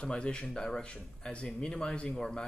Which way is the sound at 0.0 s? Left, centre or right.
Centre.